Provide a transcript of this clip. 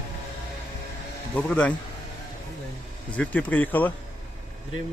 Добрий день. Звідки приїхали?